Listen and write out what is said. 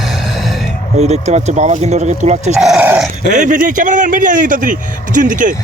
ওই দেখতে পাচ্ছ বাবা কিন্তু ওটাকে তোলার চেষ্টা করছে। এই বেরিয়ে ক্যামেরাম্যান বেরিয়ে আয় তাড়াতাড়ি পিছন দিকে।